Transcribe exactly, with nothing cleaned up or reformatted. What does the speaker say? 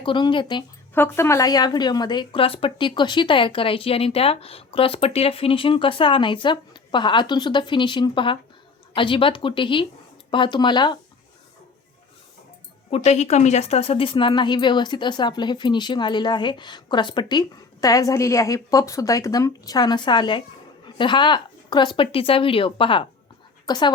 करून घेते. फक्त मला या व्हिडिओमध्ये क्रॉसपट्टी कशी तयार करायची आणि त्या क्रॉसपट्टीला फिनिशिंग कसं आणायचं पहा. आतूनसुद्धा फिनिशिंग पहा, अजिबात कुठेही पहा तुम्हाला कुठेही कमी जास्त असं दिसणार नाही. व्यवस्थित असं आपलं हे फिनिशिंग आलेलं आहे. क्रॉसपट्टी तयार झालेली आहे. पफसुद्धा एकदम छान असा आला आहे. तर हा क्रॉसपट्टीचा व्हिडिओ पहा कसा.